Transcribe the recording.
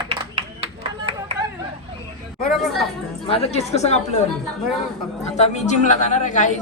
बरोबर कापलं. माझं केस कसं कापलं? बरोबर कापलं. आता मी जिमला जाणार आहे. काय?